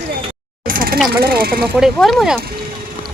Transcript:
അപ്പം നമ്മൾ റോട്ടുമ്മ കൂടി പോരെ മോനോ.